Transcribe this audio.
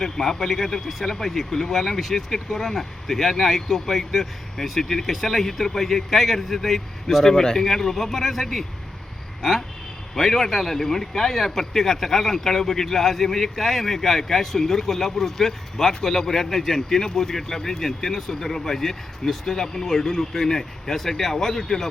महापालिका तर कशाला पाहिजे? कुलूपवाला विशेष कट करा ना. तर ह्या आयुक्त उपायुक्त सिटीने कशाला ही तर पाहिजे? काय गरजेचं आहे नुसतं बरोबर आहे. मिटिंग आणि रुबाब मारायसाठी? हां, वाईट वाटायला लागले. म्हणजे काय आहे, प्रत्येक आता काल रंकाळं बघितलं आज हे म्हणजे काय म्हणजे काय काय सुंदर कोल्हापूर होतं, बाद कोल्हापूर. यातनं जनतेनं बोध घेतला पाहिजे, जनतेनं सुधारलं पाहिजे. नुसतंच आपण वरडून उपयोग नाही. यासाठी आवाज उठवला.